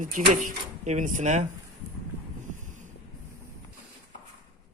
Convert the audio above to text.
Girək evin içinə.